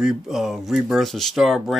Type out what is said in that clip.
Rebirth of Starbrand.